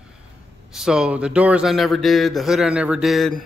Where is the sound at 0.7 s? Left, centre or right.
Centre.